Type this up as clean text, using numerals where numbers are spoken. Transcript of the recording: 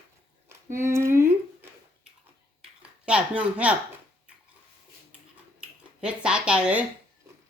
แซ่บพี่น้องแซ่บ เผ็ดสาใจเลย